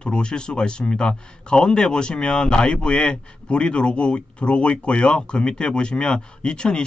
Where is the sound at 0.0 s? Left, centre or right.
Left.